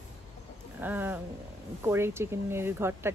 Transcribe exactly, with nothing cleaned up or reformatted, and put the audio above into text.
করে চিকেনের ঘরটা।